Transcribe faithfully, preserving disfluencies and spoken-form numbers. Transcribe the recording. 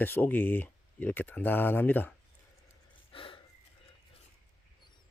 속이 이렇게 단단합니다.